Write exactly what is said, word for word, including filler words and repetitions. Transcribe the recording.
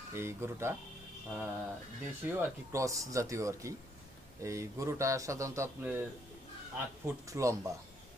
এই গরুটা দেশীয় আর কি, ক্রস জাতীয় আর কি। এই গরুটা সাধারণত আপনার আট ফুট লম্বা।